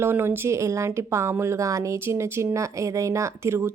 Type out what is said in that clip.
నుంచి ఎలాంటి పాములు కానీ చిన్న చిన్న ఏదైనా తిరుగు.